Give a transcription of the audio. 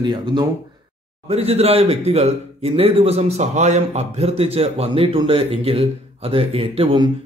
യാകുന്നു. അപരിചിതരായ വ്യക്തികൾ ഇന്നേ ദിവസം സഹായം അഭ്യർത്ഥിച്ച് വന്നിട്ടുണ്ട് എങ്കിൽ അത് ഏറ്റവും